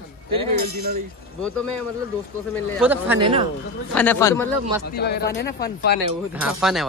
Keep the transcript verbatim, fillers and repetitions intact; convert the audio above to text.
तेरी कोई गलती ना रही। वो तो मैं मतलब दोस्तों से मिलने जाता हूँ वो तो फन है ना, फन है, फन वो तो मतलब मस्ती वगैरह फन है ना, फन फन है वो तो। हाँ फन है।